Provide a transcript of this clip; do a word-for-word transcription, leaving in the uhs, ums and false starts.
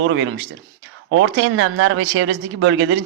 Doğru verilmiştir. Orta enlemler ve çevresindeki bölgelerin.